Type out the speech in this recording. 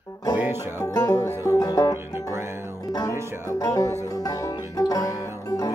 Wish I was a mole in the ground. Wish I was a mole in the ground.